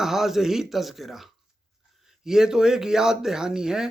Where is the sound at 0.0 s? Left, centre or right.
Centre.